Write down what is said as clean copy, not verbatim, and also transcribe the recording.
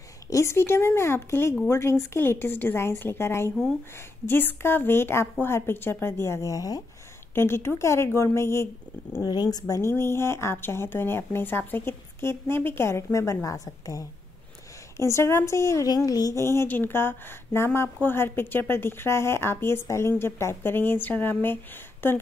इस वीडियो में मैं आपके लिए गोल्ड रिंग्स के लेटेस्ट डिज़ाइंस लेकर आई हूँ, जिसका वेट आपको हर पिक्चर पर दिया गया है। 22 कैरेट गोल्ड में ये रिंग्स बनी हुई है। आप चाहें तो इन्हें अपने हिसाब से कितने भी कैरेट में बनवा सकते हैं। इंस्टाग्राम से ये रिंग ली गई है, जिनका नाम आपको हर पिक्चर पर दिख रहा है। आप ये स्पेलिंग जब टाइप करेंगे इंस्टाग्राम में तो उनका